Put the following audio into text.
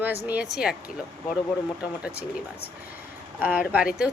মাছ নিয়েছি 1 কিলো, বড় বড় মোটা মোটা চিংড়ি মাছ। আর বাড়িতেও।